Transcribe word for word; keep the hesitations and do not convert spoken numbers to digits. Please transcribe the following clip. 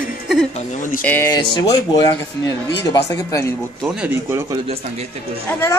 Cambiamo discorso. E se vuoi puoi anche finire il video, basta che premi il bottone lì, quello con le due stanghette così. Eh, però.